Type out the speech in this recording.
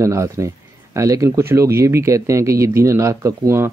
दीनानाथ ने। लेकिन कुछ लोग ये भी कहते हैं कि ये दीनानाथ का कुआं।